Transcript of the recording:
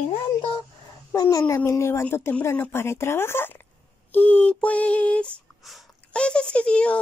Mañana me levanto temprano para trabajar. Y pues he decidido.